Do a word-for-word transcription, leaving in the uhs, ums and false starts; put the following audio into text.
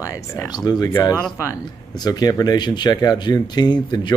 Lives now. It's Absolutely, guys. A lot of fun. And so, Camper Nation, check out Juneteenth. Enjoy.